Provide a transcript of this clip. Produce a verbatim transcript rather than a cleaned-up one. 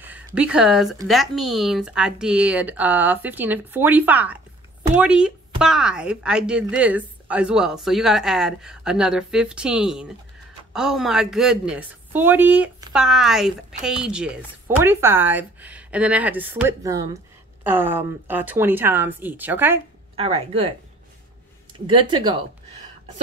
because that means I did uh, fifteen and forty-five. forty-five. I did this as well. So you gotta add another fifteen. Oh my goodness. forty-five pages. forty-five. And then I had to slit them um, uh, twenty times each. Okay. All right. Good. Good to go.